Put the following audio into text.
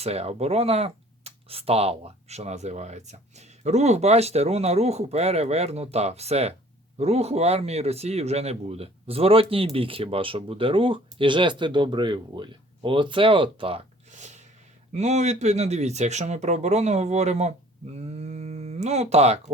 Все, оборона стала, що називається. Рух, бачите, руна руху перевернута. Все. Руху армії Росії вже не буде. В зворотній бік хіба що буде рух і жести доброї волі. Оце отак. Ну, відповідно, дивіться, якщо ми про оборону говоримо, ну так.